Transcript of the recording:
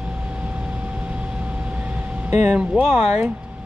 And why